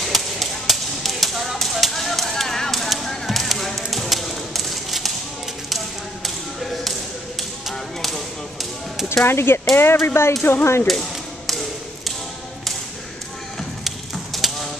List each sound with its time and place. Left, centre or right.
0.1 s chop: centre
7.7 s whip: centre
9.1 s speech: left
10.9 s tap: centre
13.6 s a sound: centre